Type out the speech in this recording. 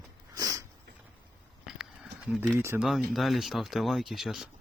Дивіться далі, ставте лайки, зараз.